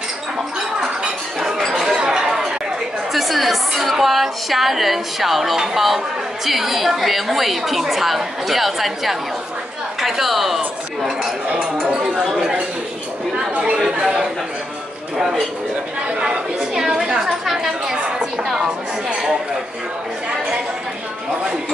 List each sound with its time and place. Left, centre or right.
2.0 s chatter: centre
3.1 s music: centre
4.0 s a woman's voice: centre
11.0 s cutlery: centre
11.8 s clink: centre
13.8 s a woman's voice: centre
17.0 s chatter: centre
18.6 s a woman's voice: centre